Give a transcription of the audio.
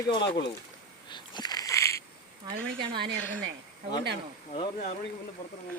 ഓണാക്കുള്ളൂ. 6 മണിക്കാണോ ആന ഇറങ്ങുന്നേ? അതുകൊണ്ടാണോ? അതാ പറഞ്ഞ 6 മണിക്ക് മുന്നേ പുറത്തിറങ്ങാൻ.